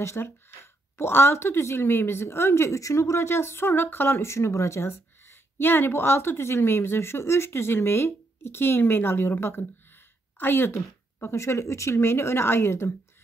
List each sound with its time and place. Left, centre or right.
0.0 s a woman's voice: left